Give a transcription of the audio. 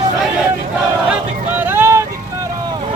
ಧಿಕ್ಕಾರ, ಧಿಕ್ಕಾರ.